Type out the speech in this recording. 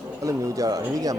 အဲ့လိုမျိုးကြတော့အနုပညာ